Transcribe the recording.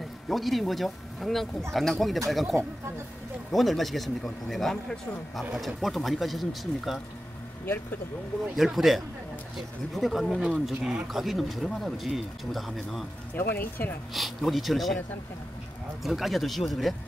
요건 이름이 뭐죠? 강낭콩. 강낭콩인데 빨간 콩. 요건 얼마씩이겠습니까? 구매가? 18,000원. 18,000원. 오늘 또 많이 까셨습니까? 10포대. 10포대. 10포대 까면은 저기 가격이 너무 저렴하다, 그지? 전부 다 하면은. 요거는 2,000원. 요건 2,000원씩. 요거는 3,000원. 이건 까기가 더 쉬워서 그래?